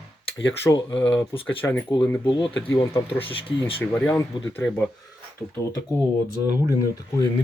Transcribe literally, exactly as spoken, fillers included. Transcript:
Якщо е, пускача ніколи не було, тоді вам там трошечки інший варіант буде треба. Тобто отакого от загуліни такої не.